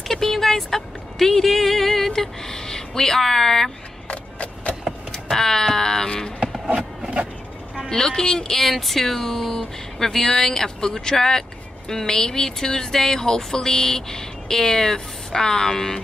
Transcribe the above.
Keeping you guys updated. We are looking into reviewing a food truck maybe Tuesday, hopefully, if